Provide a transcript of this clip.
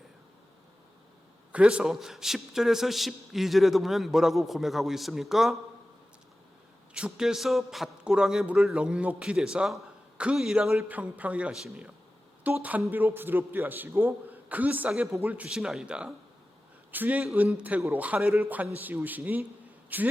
그래서 10절에서 12절에도 보면 뭐라고 고백하고 있습니까? 주께서 밭고랑의 물을 넉넉히 되사 그 이랑을 평평하게 하시며 또 단비로 부드럽게 하시고 그 싹에 복을 주시나이다. 주의 은택으로 한 해를 관씌우시니 주의